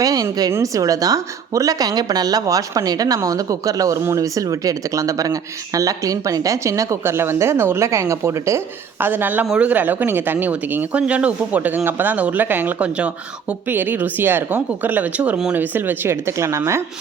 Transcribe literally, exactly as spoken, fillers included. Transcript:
Ingredients இவ்வளோ தான். உருளைக்கிழங்கு இப்போ நல்லா வாஷ் பண்ணிவிட்டு நம்ம வந்து குக்கரில் ஒரு மூணு விசில் விட்டு எடுத்துக்கலாம். அந்த பாருங்கள், நல்லா க்ளீன் பண்ணிட்டேன். சின்ன குக்கரில் வந்து அந்த உருளைக்கிழங்கை போட்டுட்டு அது நல்லா முழுகிற அளவுக்கு நீங்கள் தண்ணி ஊற்றிக்கிங்க. கொஞ்சோண்டு உப்பு போட்டுக்கோங்க. அப்போ தான் அந்த உருளைக்கிழங்குல கொஞ்சம் உப்பு ஏறி ருசியாக இருக்கும். குக்கரில் வச்சு ஒரு மூணு விசில் வச்சு எடுத்துக்கலாம் நம்ம.